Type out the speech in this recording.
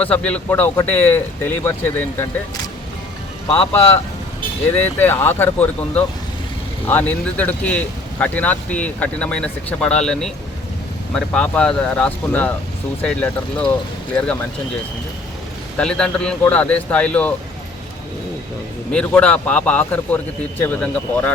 సభ్యులకు కూడా ఒకటే తెలియపరిచేది ఏంటంటే, పాప ఏదైతే ఆఖరి కోరిక ఉందో ఆ నిందితుడికి కఠినాతి కఠినమైన శిక్ష పడాలని మరి పాప రాసుకున్న సూసైడ్ లెటర్లో క్లియర్గా మెన్షన్ చేసింది. తల్లిదండ్రులను కూడా అదే స్థాయిలో మీరు కూడా పాప ఆఖరి కోరిక తీర్చే విధంగా.